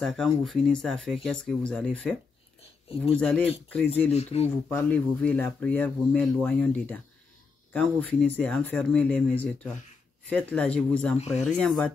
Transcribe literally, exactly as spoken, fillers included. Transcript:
Quand vous finissez à faire, qu'est-ce que vous allez faire? Vous allez creuser le trou, vous parlez, vous faites la prière, vous mettez l'oignon dedans. Quand vous finissez, enfermez les mes étoiles. Faites-la, je vous en prie. Rien va.